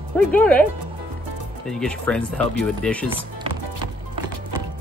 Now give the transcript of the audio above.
Pretty good, eh? Then you get your friends to help you with dishes.